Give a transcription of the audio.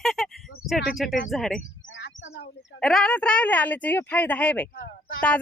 छोटे छोटे झाडे. रानात राहिले आले हे फायदा आहे बाई. ताजा.